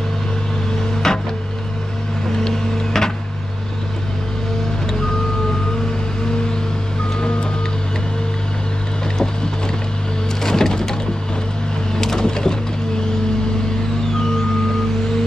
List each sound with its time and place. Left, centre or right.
1.0 s music: centre
2.4 s power windows: centre
7.2 s music: left
10.4 s music: centre